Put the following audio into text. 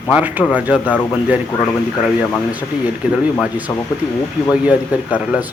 महाराष्ट्र राज्यात दारूबंदी आणि कुऱ्हाडबंदी करावी या मागणीसाठी एल. के. दळवी, माजी सभापती, उपविभागीय अधिकारी कार्यालयास.